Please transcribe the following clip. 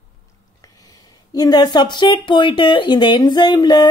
இந்த சப்ஸ்ட்ரேட் போயிட்டு இந்த என்சைம்ல